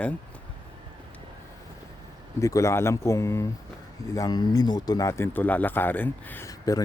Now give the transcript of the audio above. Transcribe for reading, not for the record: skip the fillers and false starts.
Hindi ko lang alam kung ilang minuto natin to lalakarin. Pero